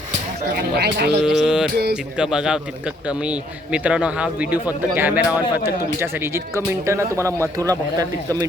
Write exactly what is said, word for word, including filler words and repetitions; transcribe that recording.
मथुर जितकं बघाव तितकं कमी. मित्रांनो, हा व्हिडिओ फक्त कॅमेरा ऑन फक्त तुमच्यासाठी. जितकं मिनटं ना तुम्हाला मथुरला बघता तितकं मिनटं.